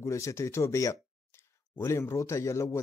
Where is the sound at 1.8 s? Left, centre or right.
Left.